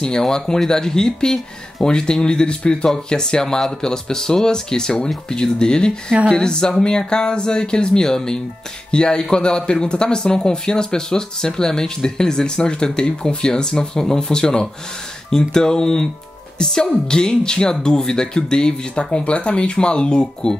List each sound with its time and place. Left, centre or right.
0.0 s speech: centre